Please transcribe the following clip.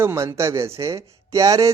મંતવ્ય છે, ત્યારે.